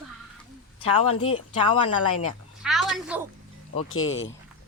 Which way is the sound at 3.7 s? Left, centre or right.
Left.